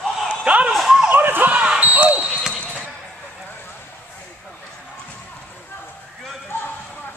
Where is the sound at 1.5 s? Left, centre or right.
Right.